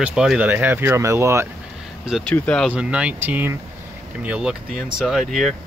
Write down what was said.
First body that I have here on my lot is a 2019. Giving you a look at the inside here.